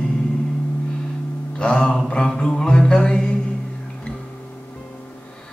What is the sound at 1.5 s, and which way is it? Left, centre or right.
Mantra, centre.